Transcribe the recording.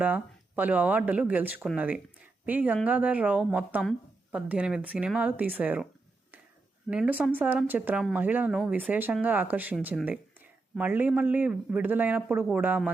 పలు అవార్డులు గెలుచుకున్నది. పి. గంగాధరరావు మొత్తం 18 సినిమాలు తీశారు. నిండు సంసారం చిత్రం మహిళలను విశేషంగా ఆకర్షించింది. మళ్ళీ మళ్ళీ విడుదలైనప్పుడు కూడా.